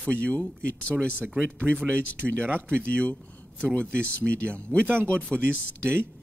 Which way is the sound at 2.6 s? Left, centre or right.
Left.